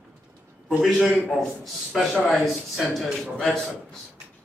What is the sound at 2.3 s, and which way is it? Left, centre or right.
A man's voice, centre.